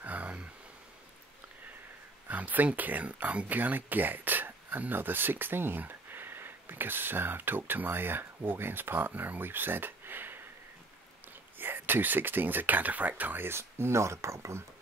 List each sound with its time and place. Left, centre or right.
0.0 s a sound: right
2.2 s speech: right
11.5 s speech: right